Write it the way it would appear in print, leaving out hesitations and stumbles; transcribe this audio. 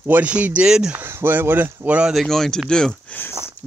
What he did, what are they going to do?